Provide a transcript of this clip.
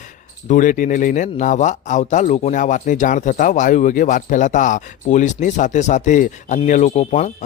ધૂળેટીને લઈને નાહવા આવતા લોકોને આ વાતની જાણ થતાં વાયુ વેગે વાત ફેલાતા પોલીસની સાથે સાથે અન્ય લોકો પણ.